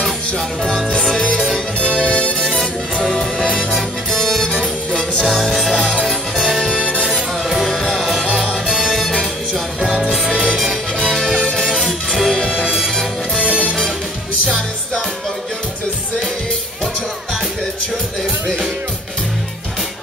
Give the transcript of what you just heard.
Shining bright to see, you're a shining star, and I will not. Shining bright to see, you truly be the shining star for you to see what your life can truly be.